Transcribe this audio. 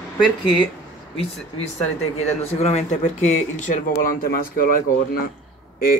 Perché vi starete chiedendo sicuramente perché il cervo volante maschio ha le corna e